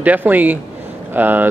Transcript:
Definitely